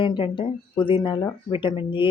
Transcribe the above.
ఏంటంటే పుదీనాలో vitamin A.